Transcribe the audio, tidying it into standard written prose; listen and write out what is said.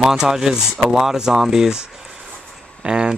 Montages, a lot of zombies, and